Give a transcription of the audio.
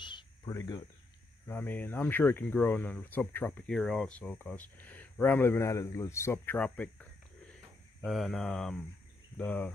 Pretty good. I mean, I'm sure it can grow in a subtropic area also, because where I'm living at is a little subtropic, and the